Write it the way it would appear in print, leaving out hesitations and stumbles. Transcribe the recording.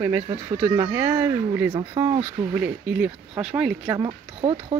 Pouvez mettre votre photo de mariage ou les enfants ou ce que vous voulez. Franchement, il est clairement trop trop.